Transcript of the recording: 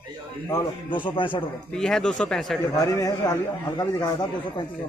Hello, 265 रुपये। तो ये है 265 रुपये। ये भारी में है, हल्का भी दिखाया था, 235।